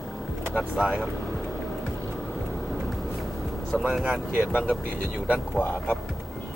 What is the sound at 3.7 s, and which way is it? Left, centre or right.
Speech, centre.